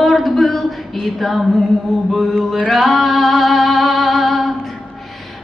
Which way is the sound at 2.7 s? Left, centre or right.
Centre.